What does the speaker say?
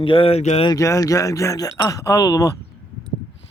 Gel gel gel gel gel gel. Ah, al oğlum al.